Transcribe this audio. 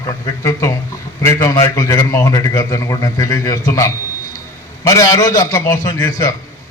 వ్యక్తిత్వం ప్రీతం నాయకులు జగన్మోహన్ రెడ్డి గారిని కూడా నేను తెలియజేస్తున్నాను. మరి ఆ రోజు అట్లా మోసం చేశారు.